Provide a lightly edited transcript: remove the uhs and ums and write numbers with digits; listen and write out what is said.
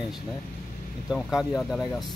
Né? Então cabe à delegacia.